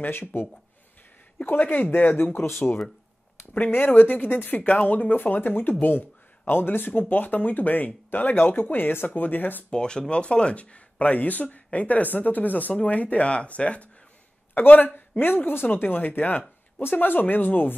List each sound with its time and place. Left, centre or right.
0.0 s speech: left
1.6 s speech: left
2.3 s speech: left
3.7 s speech: left
9.7 s speech: left
14.5 s speech: left